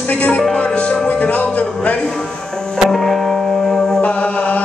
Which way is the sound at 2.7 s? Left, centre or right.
Centre.